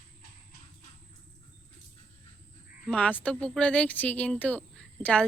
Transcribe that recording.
মাছ তো পুকুরে দেখছি, কিন্তু জাল।